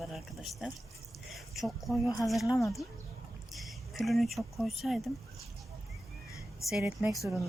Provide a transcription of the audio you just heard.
Arkadaşlar. Çok koyu hazırlamadım. Külünü çok koysaydım seyretmek zorunda.